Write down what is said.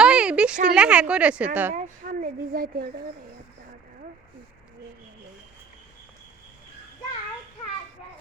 ওই বৃষ্টি লেহা করেছে তো। সামনে দিয়ে যাইতে।